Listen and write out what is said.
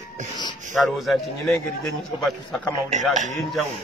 Ngalowooza nti nyina engeri gye nyinza obatuusako amawulire ag'enjawulo.